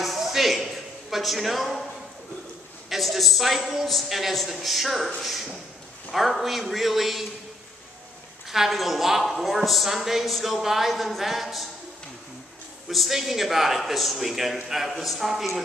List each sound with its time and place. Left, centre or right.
0.0 s a sound: centre
2.9 s a woman's voice: centre
8.5 s a woman's voice: centre
12.8 s a woman's voice: centre